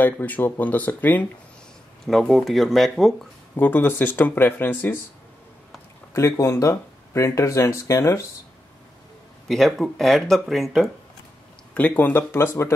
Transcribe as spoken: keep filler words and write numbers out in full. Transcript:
Light will show up on the screen. Now go to your MacBook, go to the system preferences, click on the printers and scanners. We have to add the printer. Click on the plus button.